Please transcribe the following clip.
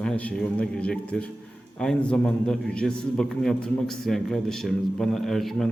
Her şey yoluna girecektir. Aynı zamanda ücretsiz bakım yaptırmak isteyen kardeşlerimiz bana Ercüment.